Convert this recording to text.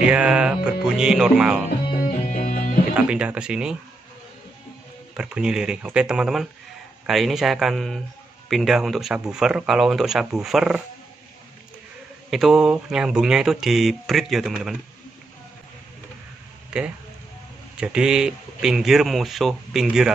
Dia berbunyi normal. Kita pindah ke sini, berbunyi lirih. Oke teman-teman, kali ini saya akan pindah untuk subwoofer. Kalau untuk subwoofer itu nyambungnya itu di bridge ya teman-teman. Oke, jadi pinggir musuh pinggir.